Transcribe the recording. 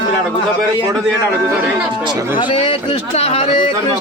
Hare Krishna Hare Krishna.